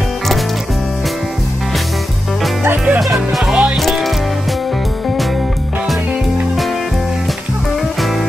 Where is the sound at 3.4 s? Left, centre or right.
Right.